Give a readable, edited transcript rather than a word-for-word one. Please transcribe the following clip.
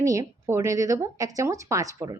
নিয়ে ফোড়নে দিয়ে দেবো 1 চামচ পাঁচ ফোড়ন।